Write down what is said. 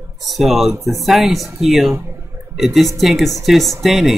So the sign is here, this tank is still standing.